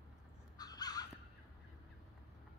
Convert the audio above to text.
(no speech)